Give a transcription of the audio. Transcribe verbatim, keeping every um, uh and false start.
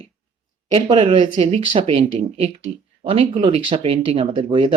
এরপরে রয়েছে রিক্সা পেন্টিং একটি। অনেকগুলো রিক্সা পেন্টিং আমাদের বইয়ে।